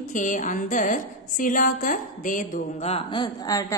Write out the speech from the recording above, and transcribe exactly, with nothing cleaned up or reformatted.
के अंदर सिलाकर दे दूंगा.